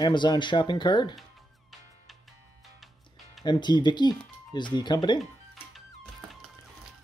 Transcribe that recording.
Amazon shopping cart. MTVicky is the company.